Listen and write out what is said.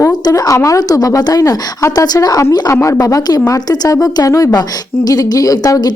তবে আমারও তো বাবা, তাই না? আর তাছাড়া আমি আমার বাবাকে মারতে চাইবো কেনই বা? তার।